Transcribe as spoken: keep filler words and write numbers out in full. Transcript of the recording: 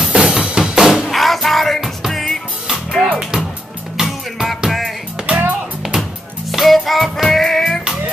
I was out in the street doing my thing. So-called friends.